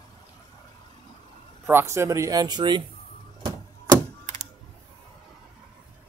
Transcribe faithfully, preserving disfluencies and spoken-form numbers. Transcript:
Proximity entry.